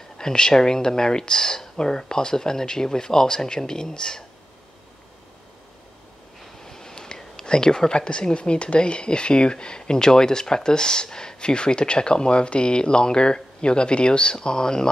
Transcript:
And sharing the merits or positive energy with all sentient beings. Thank you for practicing with me today. If you enjoy this practice, feel free to check out more of the longer yoga videos on